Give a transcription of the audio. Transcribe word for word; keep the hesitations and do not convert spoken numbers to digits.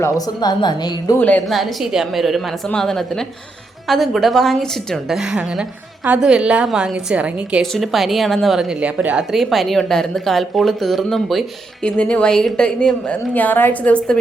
ബ്ലൗസൊന്നും അന്ന് തന്നെ ഇടൂല, എന്നാലും ശരി അമ്മയുടെ ഒരു മനസ്സമാധാനത്തിന് അതും കൂടെ വാങ്ങിച്ചിട്ടുണ്ട്. അങ്ങനെ അതും എല്ലാം വാങ്ങിച്ച് ഇറങ്ങി. കേശുവിന് പനിയാണെന്ന് പറഞ്ഞില്ലേ, അപ്പോൾ രാത്രി പനിയുണ്ടായിരുന്നു, കാൽപോള് തീർന്നും പോയി. ഇന്നിനി വൈകിട്ട് ഇനി ഞായറാഴ്ച ദിവസത്തെ.